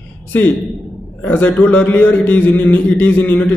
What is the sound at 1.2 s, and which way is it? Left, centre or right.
Speech, left.